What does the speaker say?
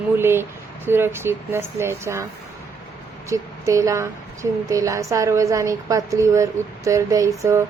मुले सुरक्षित नसल्याच्या चिंतेला सार्वजनिक पातळीवर उत्तर द्यायचं.